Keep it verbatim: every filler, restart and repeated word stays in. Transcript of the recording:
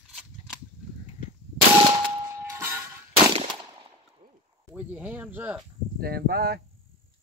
With your hands up. Stand by.